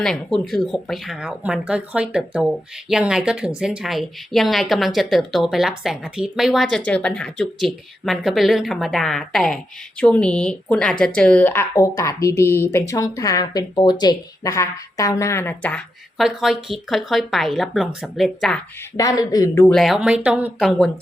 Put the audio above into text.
แหน่งของคุณคือหกไม้เท้า มันก็ค่อยเติบโต ยังไงก็ถึงเส้นชัย ยังไงกำลังจะเติบโตไปรับแสงอาทิตย์ ไม่ว่าจะเจอปัญหาจุกจิก มันก็เป็นเรื่องธรรมดา แต่ช่วงนี้คุณอาจจะเจอโอกาสดีๆ เป็นช่องทางเป็นโปรเจกต์นะคะ ก้าวหน้านะจ๊ะ ค่อยๆคิด ค่อยๆ ไป รับรองสำเร็จจ้ะ ด้านอื่นๆดูแล้วไม่ต้องกังวล